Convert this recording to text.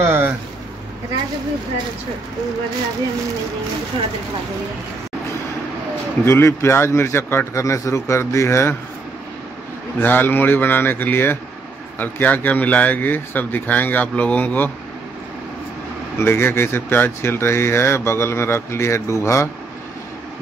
राज अभी उधर अभी हम नहीं जाएंगे, थोड़ा देर बाद जाएंगे। जूली प्याज मिर्चा कट करने शुरू कर दी है झालमुड़ी बनाने के लिए, और क्या क्या मिलाएगी सब दिखाएंगे आप लोगों को। देखिए कैसे प्याज छील रही है, बगल में रख ली है डूबा।